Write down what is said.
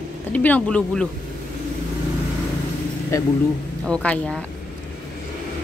Tadi bilang bulu-bulu. Kayak bulu. Oh, kayak.